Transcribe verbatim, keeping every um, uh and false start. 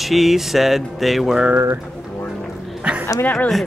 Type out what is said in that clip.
She said they were... I mean, not really.